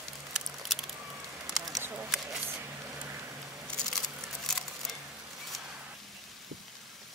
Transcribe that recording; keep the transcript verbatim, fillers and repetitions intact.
Natural face.